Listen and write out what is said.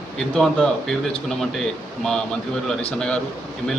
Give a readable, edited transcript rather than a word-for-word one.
ఎంతో అంత పేరు తెచ్చుకున్నామంటే మా మంత్రివర్యులు హరీష్ అన్న గారు, ఎమ్మెల్యే.